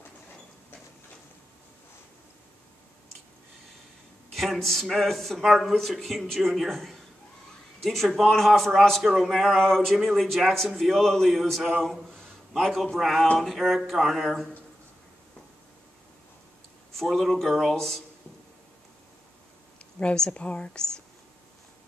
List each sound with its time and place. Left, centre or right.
4.3 s a man's voice: centre
16.9 s a man's voice: centre
20.0 s speech: centre